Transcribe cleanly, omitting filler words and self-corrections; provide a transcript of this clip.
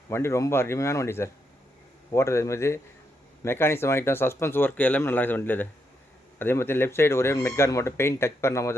வண்டி ரொம்ப அருமையான வண்டி சார். ஓட்டுறது மாதிரி மெக்கானிக்ஸ் வாங்கிட்டோம், சஸ்பென்ஸ் ஒர்க் எல்லாமே நல்லா இருக்குது வண்டியில். இது அதே மாதிரி லெஃப்ட் சைடு ஒரே மெட்கார்டு மட்டும் பெயிண்ட் டச் பண்ண மாதிரி.